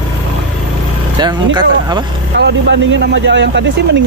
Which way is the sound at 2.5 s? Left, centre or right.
Right.